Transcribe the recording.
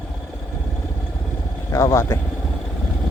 क्या बात आहे.